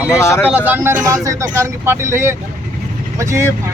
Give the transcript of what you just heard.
हे शब्दाला जागणारे माणसं येतात, कारण की पाटील हे म्हणजे.